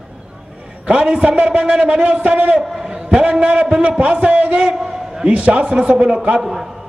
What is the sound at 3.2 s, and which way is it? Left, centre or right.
A man's voice, right.